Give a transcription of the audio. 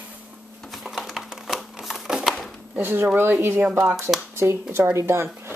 This is a really easy unboxing. See, it's already done.